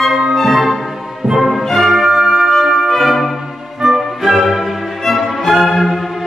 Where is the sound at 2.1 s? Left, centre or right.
Centre.